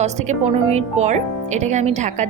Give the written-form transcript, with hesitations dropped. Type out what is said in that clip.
10 থেকে 15 মিনিট পর এটাকে আমি ঢাকা।